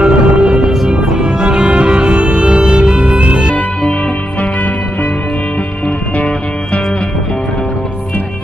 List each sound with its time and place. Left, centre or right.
0.0 s music: right
0.6 s music: centre
1.1 s music: right
6.1 s music: left